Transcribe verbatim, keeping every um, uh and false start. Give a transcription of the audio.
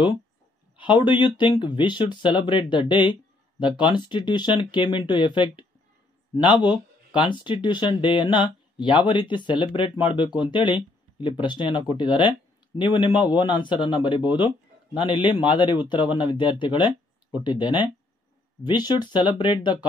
How do you think we should celebrate the day the Constitution came into effect? ನಾವು constitution ಡೇಯನ್ನು ಯಾವ ರೀತಿ celebrate ಮಾಡಬೇಕು ಅಂತೇಳಿ ಇಲ್ಲಿ ಪ್ರಶ್ನೆಯನ್ನು ಕೊಟ್ಟಿದ್ದಾರೆ. ನೀವು ನಿಮ್ಮ ಓನ್ ಆನ್ಸರನ್ನು ಬರಿಬಹುದು. ನಾನಿಲ್ಲಿ ಮಾದರಿ ಉತ್ತರವನ್ನು ವಿದ್ಯಾರ್ಥಿಗಳೇ ಕೊಟ್ಟಿದ್ದೇನೆ. We should celebrate the.